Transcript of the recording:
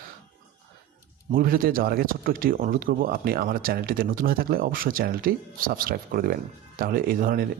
মূল ভিডিওতে যাওয়ার আগে ছোট্ট একটি অনুরোধ করব, আপনি আমার চ্যানেলটিতে নতুন হয়ে থাকলে অবশ্যই চ্যানেলটি সাবস্ক্রাইব করে দেবেন, তাহলে এই ধরনের।